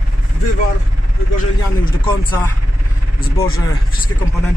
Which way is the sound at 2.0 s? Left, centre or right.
Centre.